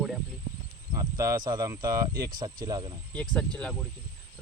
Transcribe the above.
आपली? आत्ता साधारणतः 1.7ची लागण आहे. 1.7ची लागवड केली.